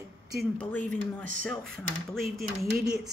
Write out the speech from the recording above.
Didn't believe in myself and I believed in the idiots.